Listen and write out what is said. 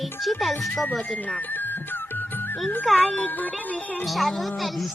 గురించి తెలుసుకోబోతున్నాం. ఇంకా ఈ గుడి విశేషాలు.